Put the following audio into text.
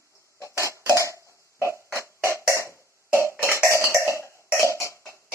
(no speech)